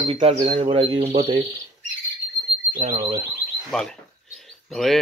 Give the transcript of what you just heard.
Vital, tenía yo por aquí un bote. Ya no lo veo. Vale. ¿Lo ves?